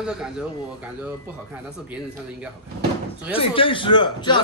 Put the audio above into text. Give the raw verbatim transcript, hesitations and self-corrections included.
穿着感觉我感觉不好看，但是别人穿着应该好看。主要最真实，这样。